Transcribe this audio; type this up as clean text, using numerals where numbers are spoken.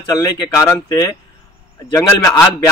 चलने के कारण से जंगल में आग।